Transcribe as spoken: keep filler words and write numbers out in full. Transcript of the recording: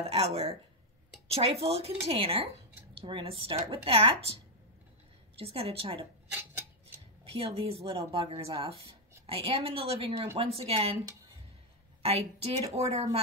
Our trifle container. We're gonna start with that. Just gotta try to peel these little buggers off. I am in the living room once again. I did order my